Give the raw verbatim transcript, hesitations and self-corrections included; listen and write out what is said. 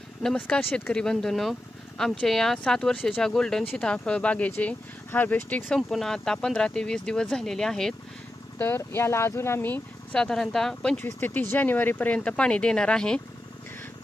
नमस्कार शेतकरी बंधूंनो, आमच्या या सात वर्षाच्या गोल्डन सीताफळ बागेचे हार्वेस्टिंग संपून आता पंधरा ते वीस दिवस झालेले आहेत. तर याला अजून आम्ही साधारणतः पंचवीस ते तीस जानेवारीपर्यंत पाणी देणार आहे.